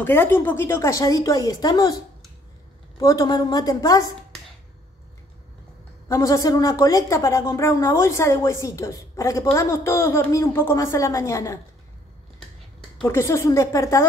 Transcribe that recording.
Quédate un poquito calladito ahí, ¿estamos? ¿Puedo tomar un mate en paz? Vamos a hacer una colecta para comprar una bolsa de huesitos, para que podamos todos dormir un poco más a la mañana. Porque sos un despertador.